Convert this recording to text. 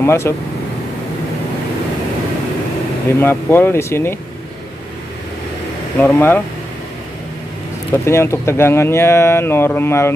Normal sob. 5 volt di sini normal. Sepertinya untuk tegangannya normal.